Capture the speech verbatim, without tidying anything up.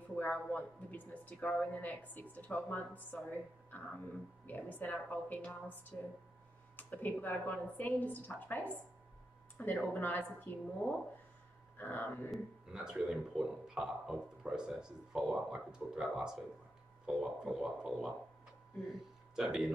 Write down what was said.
For where I want the business to go in the next six to twelve months. So um, yeah, we sent out bulk emails to the people that I've gone and seen just to touch base, and then organise a few more. Um, And that's a really important part of the process is the follow-up, like we talked about last week, like follow up, follow up, follow up. Mm. Don't be